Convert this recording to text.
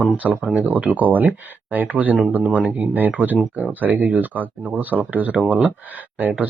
మనం సల్ఫర్ అనేది వదులుకోవాలి. నైట్రోజన్ ఉంటుంది మనకి, నైట్రోజన్ సరిగా యూజ్ కాకపోయినా కూడా సల్ఫర్ యూజ్ చేయడం వల్ల నైట్రోజన్.